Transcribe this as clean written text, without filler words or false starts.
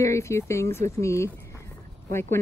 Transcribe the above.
Very few things with me, like when